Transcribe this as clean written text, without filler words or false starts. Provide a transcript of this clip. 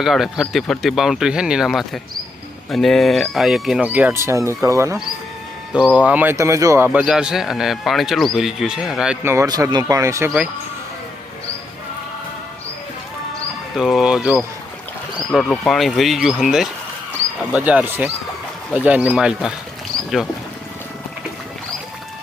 લગાડે ફરતી ફરતી બાઉન્ડ્રી છે ને એના માથે. અને આ એક એનો ગેટ છે અહીં નીકળવાનો. તો આમાંય તમે જો, આ બજાર છે અને પાણી ચેટલું ભરી ગયું છે. રાતનો વરસાદનું પાણી છે ભાઈ. તો જો, આટલું આટલું પાણી ભરી ગયું અંદર. આ બજાર છે, બજારની માલપા જો.